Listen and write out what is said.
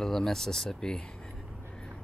The Mississippi.